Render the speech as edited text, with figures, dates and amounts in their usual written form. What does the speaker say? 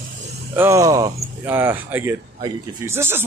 Oh, I get confused. This is